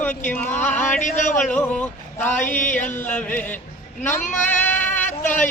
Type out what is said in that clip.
ಮಾಡಿದವಳು ತಾಯಿಯಲ್ಲವೇ ನಮ್ಮ ತಾಯಿ.